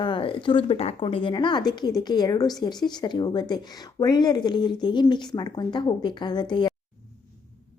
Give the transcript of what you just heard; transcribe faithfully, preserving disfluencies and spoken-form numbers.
ತುರಿದ್ಬಿಟ್ಟು ಹಾಕ್ಕೊಂಡಿದ್ದೀನಲ್ಲ, ಅದಕ್ಕೆ ಇದಕ್ಕೆ ಎರಡೂ ಸೇರಿಸಿ ಸರಿ ಹೋಗುತ್ತೆ. ಒಳ್ಳೆ ರೀತಿಯಲ್ಲಿ ಈ ರೀತಿಯಾಗಿ ಮಿಕ್ಸ್ ಮಾಡ್ಕೊತಾ ಹೋಗಬೇಕಾಗತ್ತೆ.